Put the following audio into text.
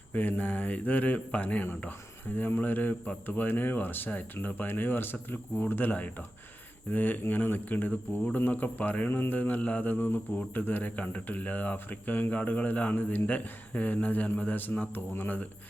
പിന്നെ ഇതൊരു പനയാണ് കേട്ടോ. ഇത് നമ്മളൊരു 10-17 വർഷമായിട്ടുണ്ട്. 17 വർഷത്തിൽ കൂടുതലായിട്ടോ ഇത് ഇങ്ങനെ നിൽക്കുന്നുണ്ട്. ഇത് പൂടുന്നൊക്കെ പറയണുണ്ടെന്നല്ലാതെ ഇതൊന്നും പൂട്ട് ഇതുവരെ കണ്ടിട്ടില്ല. ആഫ്രിക്കൻ കാടുകളിലാണ് ഇതിന്റെ പിന്നെ ജന്മദേശം എന്നാണ് തോന്നണത്.